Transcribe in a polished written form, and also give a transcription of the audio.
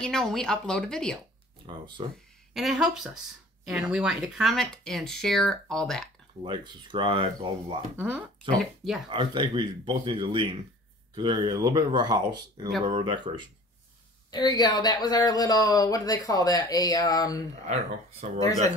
You know when we upload a video. Oh, sir. And it helps us. And we want you to comment and share all that. Like, subscribe, blah, blah, blah. Mm-hmm. So, yeah. I think we both need to lean because they're going to get a little bit of our house and a little bit of our decoration. There you go. That was our little, what do they call that? A, I don't know. Some of our